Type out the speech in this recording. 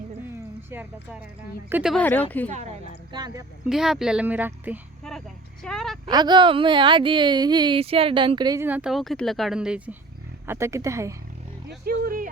शेरडा चारायला. किती भारी ओके. चारायला कांद्यात. घ्या आपल्याला, मी राखते. खरं काय शहरात? अगं, मी आधी ही शेरडांकडे यायची ना, आता ओखीतलं काढून द्यायची. आता किती आहे? हे शिवरी.